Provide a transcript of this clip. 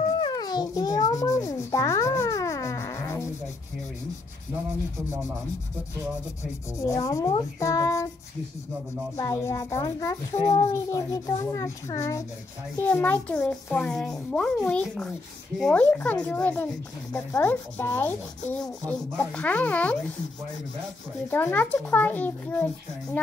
We're almost done. How were they caring, not only for my mum, but for other people? We're almost done. This is not an But you don't have to worry if you don't have time. You might do it for 1 week, or you can do it in the first day. It depends. You don't have to cry if you're